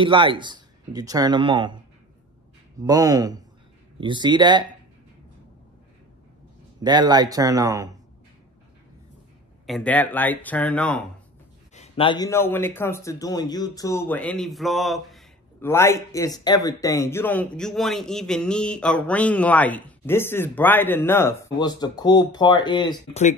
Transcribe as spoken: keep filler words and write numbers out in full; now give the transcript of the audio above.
Lights, you turn them on. Boom. You see that? That light turn on. And that light turn on. Now, you know, when it comes to doing YouTube or any vlog, light is everything. You don't, you won't even need a ring light. This is bright enough. What's the cool part is, click.